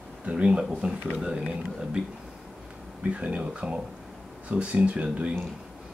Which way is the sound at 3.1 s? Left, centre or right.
Right.